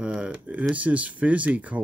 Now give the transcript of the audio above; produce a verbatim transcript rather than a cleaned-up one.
Uh, this is physical.